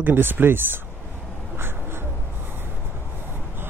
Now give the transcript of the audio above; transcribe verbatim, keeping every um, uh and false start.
In this place.